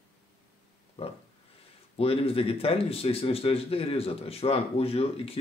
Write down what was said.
Bak. Bu elimizdeki tel 183 derecede eriyor zaten. Şu an ucu